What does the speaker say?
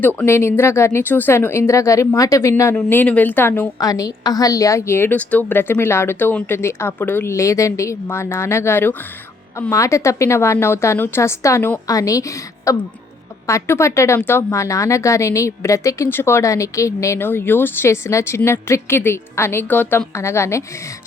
నేను ఇందిరా గారిని చూశాను, ఇందిరా గారి మాట విన్నాను, నేను వెళ్తాను అని అహల్య ఏడుస్తూ బ్రతిమిలాడుతూ ఉంటుంది. అప్పుడు లేదండి, మా నాన్నగారు మాట తప్పిన వాడినవుతాను, చస్తాను అని పట్టుపట్టడంతో మా నాన్నగారిని బ్రతికించుకోవడానికి నేను యూజ్ చేసిన చిన్న ట్రిక్ ఇది అని గౌతమ్ అనగానే.